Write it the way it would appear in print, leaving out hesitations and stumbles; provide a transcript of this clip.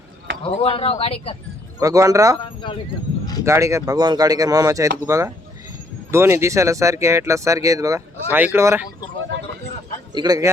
भगवानराव गाडेकर. भगवानराव गाडेकर. भगवान गाडेकर मामाचे आहेत बघा. दोन्ही दिसायला सारखे, हाईटला सारखे आहेत बघा. हा, इकडे बरा, इकडे घ्या.